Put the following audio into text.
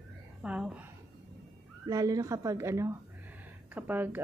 Wow. Lalo na kapag ano, kapag